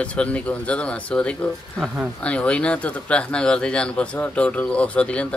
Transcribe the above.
छोरी निको हुन्छ त भनेर सोधेको। अनि होइन, त्यो त प्रार्थना गर्दै जानुपर्छ, डाक्टरको औषधिले नि त।